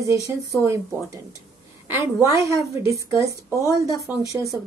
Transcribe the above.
So important? And why have we discussed all the functions of